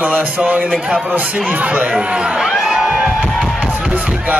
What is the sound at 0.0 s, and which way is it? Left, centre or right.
Speech, right.